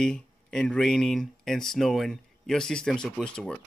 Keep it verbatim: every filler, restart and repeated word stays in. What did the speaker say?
And raining and snowing, your system's supposed to work.